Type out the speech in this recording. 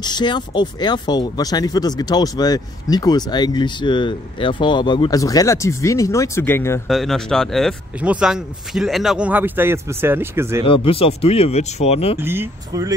Schärf auf RV. Wahrscheinlich wird das getauscht, weil Nico ist eigentlich RV, aber gut. Also relativ wenig Neuzugänge in der Startelf. Ich muss sagen, viel Änderung habe ich da jetzt bisher nicht gesehen. Bis auf Dujevic vorne. Lee, Fröhlich.